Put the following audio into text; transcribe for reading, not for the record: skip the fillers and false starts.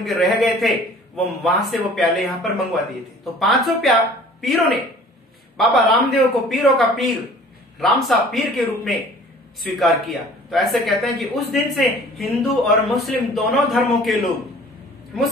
रह गए थे वो वहां से वो प्याले यहां पर मंगवा दिए थे। तो पांचों पीरों ने बाबा रामदेव को पीरों का पीर, रामसा पीर के रूप में स्वीकार किया। तो ऐसे कहते हैं कि उस दिन से हिंदू और मुस्लिम दोनों धर्मों के लोग।